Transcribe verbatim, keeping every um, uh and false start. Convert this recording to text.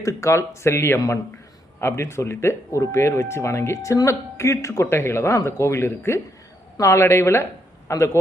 சேத்துக்கால் செல்லியம்மன் அப்படின்னு சொல்லிட்டு ஒரு பேர் வச்சு வணங்கி சின்ன கீற்று கொட்டகையில் தான் அந்த கோவில் இருக்குது. நாளடைவில் அந்த கோ.